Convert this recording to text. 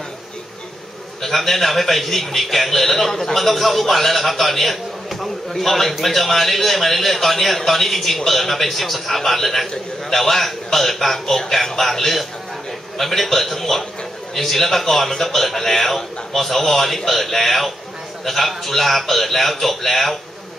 นะครับ แนะนำให้ไปที่ยูนิแก๊งเลยแล้วก็มันต้องเข้าทุกวันแล้วนะครับ ตอนนี้ เพราะมันจะมาเรื่อยๆมาเรื่อยๆตอนนี้จริงๆเปิดมาเป็น10สถาบันแล้วนะแต่ว่าเปิดบางโปรแกรมบางเรื่อง มันไม่ได้เปิดทั้งหมด อย่างศิลปากรมันก็เปิดมาแล้วมสวนี่เปิดแล้ว นะครับ จุฬาเปิดแล้วจบแล้ว